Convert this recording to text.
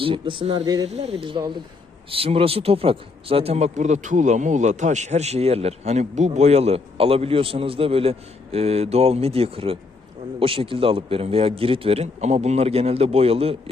Yumurtlasınlar diye dediler de biz de aldık. Sizin burası toprak. Zaten bak burada tuğla, muğla, taş her şeyi yerler. Hani bu boyalı alabiliyorsanız da böyle doğal midye kırı o şekilde alıp verin veya girit verin. Ama bunlar genelde boyalı.